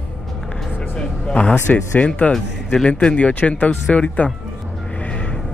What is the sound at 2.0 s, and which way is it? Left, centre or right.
Speech, left.